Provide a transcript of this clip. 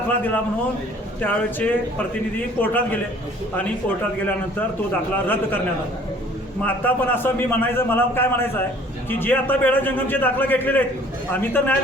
दाखला दिला म्हणून त्यावेळेचे प्रतिनिधी कोर्टात गेले आणि कोर्टात गेल्यानंतर तो दाखला रद्द करण्यात आला. मग आता पण असं मी म्हणायचं, मला काय म्हणायचं आहे की जे आता बेडा जंगमचे दाखला घेतलेले आहेत, आम्ही तर न्यायालयात.